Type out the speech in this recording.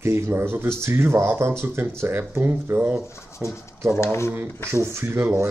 Gegner. Also das Ziel war dann zu dem Zeitpunkt, ja, und da waren schon viele Leute.